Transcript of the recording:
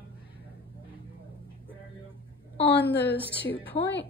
On those 2 points.